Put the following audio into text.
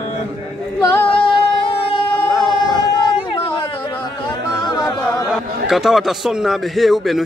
Ka tawata sonnaaɓe heewɓe no.